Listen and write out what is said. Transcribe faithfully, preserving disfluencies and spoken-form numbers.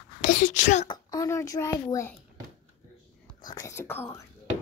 There's a truck on our driveway. Look, there's a car.